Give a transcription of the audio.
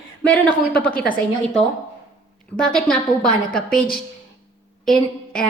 Meron akong ipapakita sa inyo ito. Bakit nga po ba nagka-page in